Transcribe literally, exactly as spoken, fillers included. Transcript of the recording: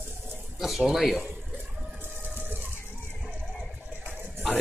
まあ、しょうがないよ。あれ。